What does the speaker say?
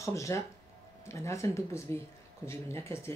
الخبز جا أنا تندبز به. كنجيب لنا كاس ديال.